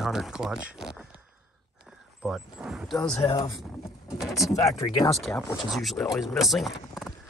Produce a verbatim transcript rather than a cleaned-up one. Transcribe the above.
hundred clutch, but it does have its factory gas cap, which is usually always missing.